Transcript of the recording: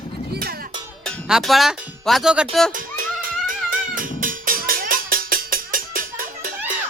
हा, पळा, वाजव गट्टू.